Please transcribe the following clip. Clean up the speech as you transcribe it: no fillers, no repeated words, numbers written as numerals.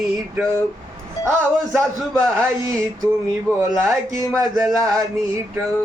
नीट. आहो सासूबाई, तुम्ही बोला की मजला नीट.